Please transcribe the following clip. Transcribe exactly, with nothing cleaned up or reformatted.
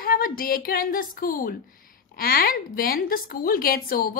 Have a daycare in the school. And when the school gets over,